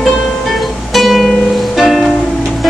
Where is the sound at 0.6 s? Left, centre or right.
Centre.